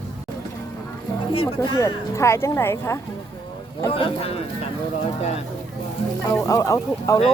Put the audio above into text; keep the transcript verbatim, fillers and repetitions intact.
มะเขือเทศขายจังไดคะ สามโลร้อยจ้า เอาเอาเอาถุเอาโล